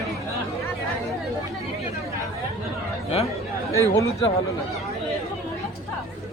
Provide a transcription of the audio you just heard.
হ্যাঁ, এই হলুদটা ভালো লাগে।